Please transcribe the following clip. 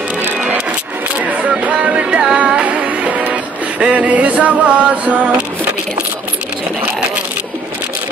It's a paradise, and it's a war zone. So we can talk to each other, guys.